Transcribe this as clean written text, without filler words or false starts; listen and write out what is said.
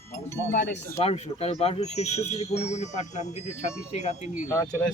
1200। তাহলে 1200 শেষ হচ্ছে যে কোনো কোনো পাটলাম, কিন্তু 26 তারিখ রাতে নিয়ে নেবো।